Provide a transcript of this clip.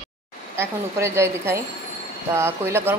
এখন উপরে যাই দেখাই। তা कोयला गरम।